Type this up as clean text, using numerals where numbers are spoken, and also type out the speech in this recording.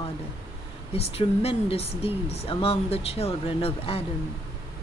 His tremendous deeds among the children of Adam.